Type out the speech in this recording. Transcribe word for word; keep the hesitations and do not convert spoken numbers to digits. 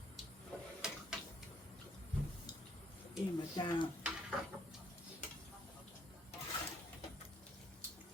อิ่มแล้วเจ้า